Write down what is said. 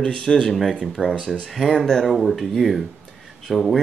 Decision-making process, hand that over to you. So we